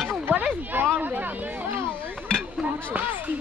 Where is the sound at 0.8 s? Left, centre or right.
Right.